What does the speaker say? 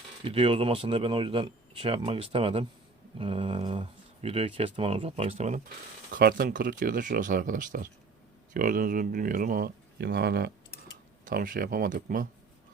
Video uzamasında ben o yüzden şey yapmak istemedim. Videoyu kestim, onu uzatmak istemedim. Kartın kırık yeri de şurası arkadaşlar. Gördünüz mü bilmiyorum ama yine hala tam şey yapamadık mı?